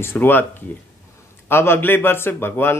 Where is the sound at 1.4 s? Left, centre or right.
Left.